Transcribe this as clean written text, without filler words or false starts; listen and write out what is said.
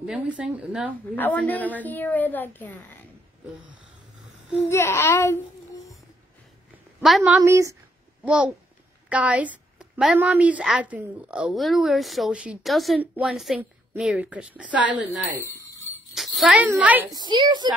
Didn't we sing? No, we didn't sing I want to hear it again. Ugh. Yes. My mommy's, well, guys, my mommy's acting a little weird, so she doesn't want to sing Merry Christmas. Silent Night. Silent Night? Seriously?